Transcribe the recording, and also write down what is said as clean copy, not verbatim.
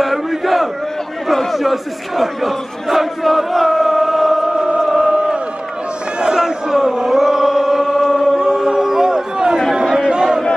There we go! Justice.